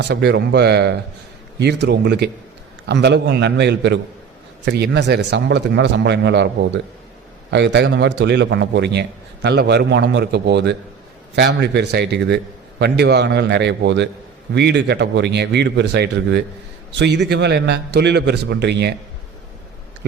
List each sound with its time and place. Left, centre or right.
0.0 s a man's voice: right